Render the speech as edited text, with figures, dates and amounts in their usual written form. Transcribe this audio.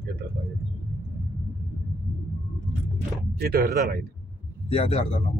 Gitu, Pak. Itu Hartono itu. Ya, itu Hartono.